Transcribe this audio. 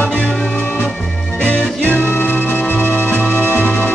You is you.